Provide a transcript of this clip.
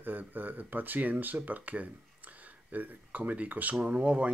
pazienza perché, come dico, sono nuovo.